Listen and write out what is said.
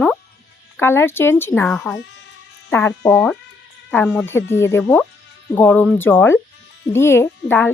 Colour change না হয়। তারপর তার মধ্যে দিয়ে দেব গরম জল। দিয়ে ডাল।